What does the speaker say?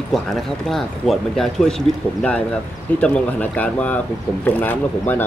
กว่านะครับว่าขวดมันจะช่วยชีวิตผมได้ไหมครับที่จำลองสถานการณ์ว่าผมจมน้ำแล้วผมว่ายน้ำ